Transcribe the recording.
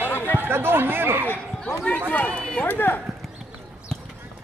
Tá dormindo. Vamos, acorda!